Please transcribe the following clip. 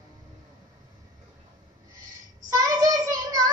सज।